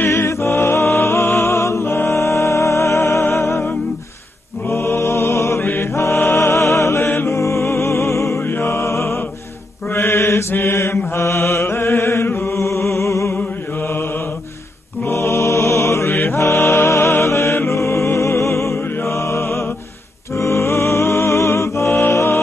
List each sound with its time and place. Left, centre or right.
0.1 s music: left
4.6 s mantra: left
5.6 s mantra: left
5.9 s music: left
9.9 s mantra: left
11.1 s music: left
15.0 s music: left
16.1 s music: left